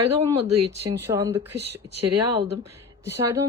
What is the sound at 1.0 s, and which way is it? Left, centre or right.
Speech, centre.